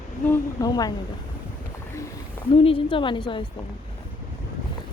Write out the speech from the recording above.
너무 많이 내려. 눈이 진짜 많이 쌓였어요.